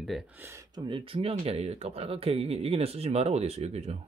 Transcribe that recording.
좀 중요한 게 아니에요. 까빨갛게 이게는 쓰지 말라고 돼 있어요. 여기죠.